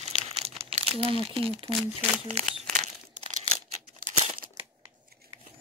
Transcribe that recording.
Because I'm a king of twin Charizards.